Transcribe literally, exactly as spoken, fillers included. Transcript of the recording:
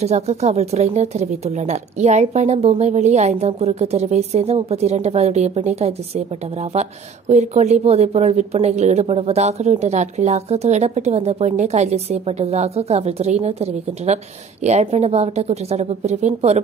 காவல்துறையினர் தெரிவித்துள்ளனர். யாழ்ப்பாணம் பொம்மைவெளி ஐந்தாம் குறுக்கு தெருவை சேர்ந்த முப்பத்தி இரண்டு வயதுடைய பெண்ணை கைது செய்யப்பட்டவராவார். உயிர்கொல்லி போதைப்பொருள் விற்பனையில் ஈடுபடுவதாக நீண்ட நாட்களாக தேடப்பட்டு வந்த பெண்ணை கைது செய்யப்பட்டதாக காவல்துறையினர் தெரிவிக்கின்றனர். யாழ்ப்பாணம் மாவட்ட குற்றத்தடுப்பு பிரிவின் பொறுப்பு.